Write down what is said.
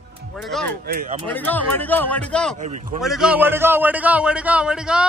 Where'd it go? Okay, hey, I'm Where'd it go? Where'd it go? Where'd it go? Hey, Where'd it go? Where'd it go? Where'd it go? Where'd it go? Where'd it go?